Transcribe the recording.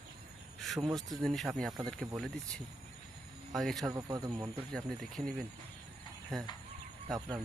সমস্ত জিনিস আমি আপনাদেরকে বলে দিচ্ছি। আগে সর্বপ্রথম মন্ত্রটি আপনি দেখে নেবেন, হ্যাঁ, তারপর।